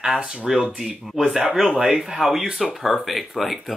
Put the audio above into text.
Ass real deep. Was that real life? How are you so perfect? Like, the